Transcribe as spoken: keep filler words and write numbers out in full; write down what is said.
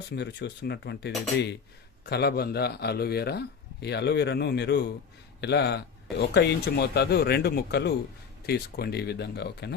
మీరు చూస్తున్నటువంటిది ఇది కలబంద అలోవెరా. ఈ అలోవెరాను మీరు ఇలా ఒక ఇంచు మోతాదు రెండు ముక్కలు తీసుకోండి ఈ విధంగా, ఓకేనా.